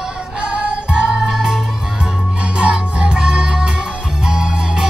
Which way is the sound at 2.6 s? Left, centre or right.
Right.